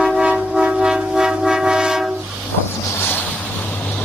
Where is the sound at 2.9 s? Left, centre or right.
Left.